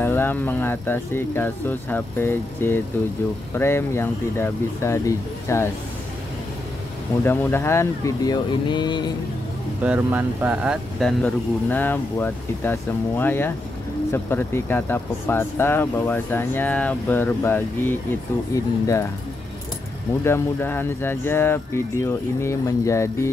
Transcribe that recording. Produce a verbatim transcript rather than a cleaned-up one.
Dalam mengatasi kasus H P J tujuh Prime yang tidak bisa dicas. Mudah-mudahan video ini bermanfaat dan berguna buat kita semua ya. Seperti kata pepatah bahwasanya berbagi itu indah. Mudah-mudahan saja video ini menjadi